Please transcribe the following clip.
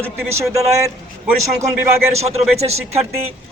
প্রযুক্তি বিশ্ববিদ্যালয়ের পরিসংখ্যান বিভাগের 17 ব্যাচের শিক্ষার্থী।